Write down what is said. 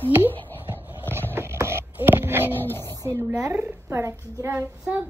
Y el celular para que grabe.